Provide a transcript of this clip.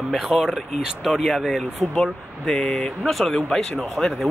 Mejor historia del fútbol de no solo de un país, sino, joder, de